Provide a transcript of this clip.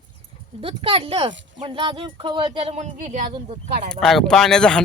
दूध काढलं म्हणलं अजून खवळ त्याला म्हणून गेली अजून दूध काढायला. अगं पाण्याचा.